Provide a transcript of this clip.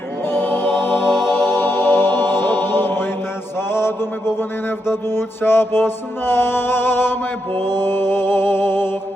Задумайте задуми, бо вони не вдадуться, бо з нами Бог.